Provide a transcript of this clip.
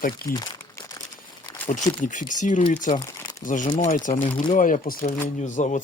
Такі. Подшипник фіксується, зажимається, не гуляє по сравнению з.